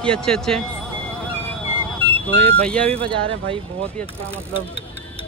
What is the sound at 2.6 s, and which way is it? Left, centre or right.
Speech, centre.